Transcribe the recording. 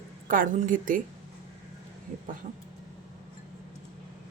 काढून घेते. हे पहा.